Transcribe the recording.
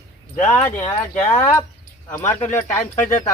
જા ને યાર જા, અમારે તો લે ટાઈમ થઈ જતા.